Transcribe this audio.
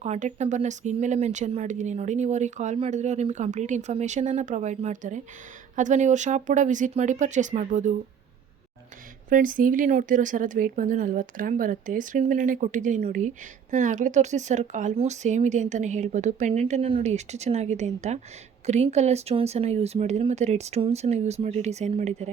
Contact ನಂಬರ್ನ screen ಮೇಲೆ mention ಮಾಡಿದ್ದೀನಿ ನೋಡಿ. ನೀವು ಅವ್ರಿಗೆ ಕಾಲ್ ಮಾಡಿದ್ರೆ ಅವ್ರು ನಿಮಗೆ ಕಂಪ್ಲೀಟ್ ಇನ್ಫಾರ್ಮೇಷನನ್ನು ಪ್ರೊವೈಡ್ ಮಾಡ್ತಾರೆ. ಅಥವಾ ನೀವು ಅವ್ರ ಶಾಪ್ ಕೂಡ ವಿಸಿಟ್ ಮಾಡಿ ಪರ್ಚೇಸ್ ಮಾಡ್ಬೋದು. ಫ್ರೆಂಡ್ಸ್, ನೀವಿಲ್ಲಿ ನೋಡ್ತಿರೋ ಸರದ ವೇಟ್ ಬಂದು 40 ಗ್ರಾಮ್ ಬರುತ್ತೆ. ಸ್ಕ್ರೀನ್ ಮೇಲೆ ಕೊಟ್ಟಿದ್ದೀನಿ ನೋಡಿ. ನಾನು ಆಗಲೇ ತೋರಿಸಿದ ಸರಕ್ಕೆ ಆಲ್ಮೋಸ್ಟ್ ಸೇಮ್ ಇದೆ ಅಂತಲೇ ಹೇಳ್ಬೋದು. ಪೆಂಡೆಂಟನ್ನು ನೋಡಿ ಎಷ್ಟು ಚೆನ್ನಾಗಿದೆ ಅಂತ. ಗ್ರೀನ್ ಕಲರ್ ಸ್ಟೋನ್ಸನ್ನು ಯೂಸ್ ಮಾಡಿದ್ದಾರೆ ಮತ್ತು ರೆಡ್ ಸ್ಟೋನ್ಸನ್ನು ಯೂಸ್ ಮಾಡಿ ಡಿಸೈನ್ ಮಾಡಿದ್ದಾರೆ.